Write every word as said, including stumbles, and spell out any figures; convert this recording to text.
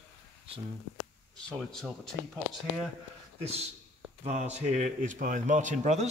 Some solid silver teapots here. This vase here is by the Martin Brothers.